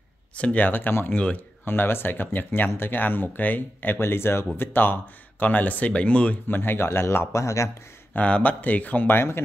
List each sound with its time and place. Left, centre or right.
0.4 s speech: centre
1.6 s speech: left
6.4 s speech: left
8.1 s speech: centre